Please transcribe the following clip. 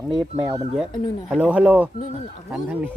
นี่แมวมันเยอะ นู่น ฮัลโหลฮัลโหล นู่นนู่น หันทางนี้